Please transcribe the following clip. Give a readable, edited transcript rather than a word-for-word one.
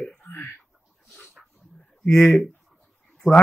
ये।